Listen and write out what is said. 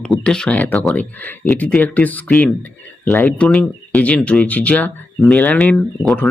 করতে সহায়তা করে। এটিতে একটি skin lightening agent রয়েছে যা মেলানিন গঠনে।